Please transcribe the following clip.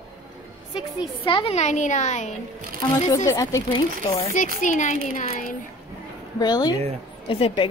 $67.99. How much was it at the green store? $60.99. Really? Yeah. Is it big?